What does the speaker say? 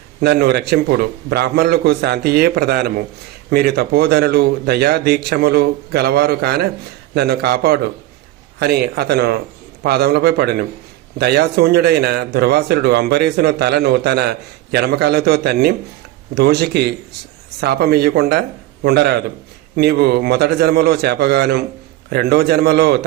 నన్ను రక్షింపుడు. బ్రాహ్మణులకు శాంతియే ప్రధానము. మీరు తపోధనులు, దయాదీక్షములు గలవారు కాన నన్ను కాపాడు అని అతను పాదములపై పడును. దయాశూన్యుడైన దుర్వాసురుడు అంబరీషును తలను తన ఎడమకాలతో తన్ని దోషికి శాపమియ్యకుండా ఉండరాదు. నీవు మొదటి జన్మలో చేపగాను, రెండో జన్మలో